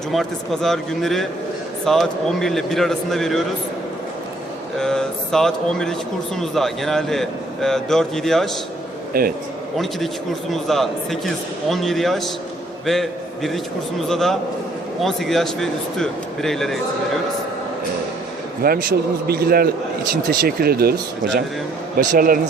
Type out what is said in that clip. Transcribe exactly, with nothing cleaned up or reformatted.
Cumartesi, pazar günleri saat on bir ile bir arasında veriyoruz. Ee, saat on birdeki kursumuzda genelde e, dört yedi yaş, Evet. on ikideki kursumuzda sekiz on yedi yaş ve birdeki kursumuzda da on sekiz yaş ve üstü bireylere eğitim veriyoruz. Vermiş olduğunuz bilgiler için teşekkür ediyoruz hocam. Ederim. Başarılarınız.